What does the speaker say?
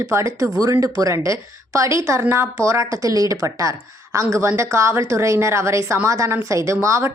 படுத்து உருண்டு புரண்டு படி தர்ணா போராட்டத்தில் ஈடுபட்டார். அங்கு வந்த காவல்துறையினர் அவரை சமாதானம் செய்து மாவட்ட